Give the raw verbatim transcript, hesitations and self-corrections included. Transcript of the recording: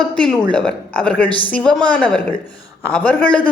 உள்ளவர், அவர்கள் சிவமானவர்கள். அவர்களது.